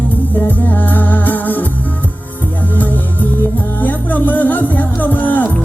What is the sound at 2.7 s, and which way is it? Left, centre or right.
Music, left.